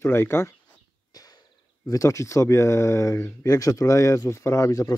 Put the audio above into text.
Tulejkach. Wytoczyć sobie większe tuleje z otworami za